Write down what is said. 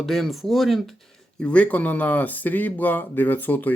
Один флорінт і виконана срібла 900.